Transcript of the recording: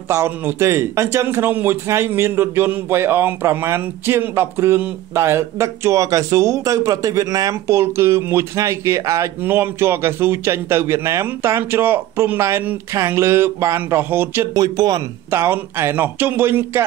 តោននោះទេ។ អញ្ចឹងក្នុងមួយថ្ងៃមានរថយន្តវៃអងប្រមាណជាង10គ្រឿងដែលដឹកជ័រកៅស៊ូទៅប្រទេសវៀតណាម ពោលគឺមួយថ្ងៃគេអាចនាំជ័រកៅស៊ូចេញទៅវៀតណាមតាមច្រកព្រំដែនខាងលើបានរហូតជិត1000តោនឯណោះ។ ជុំវិញក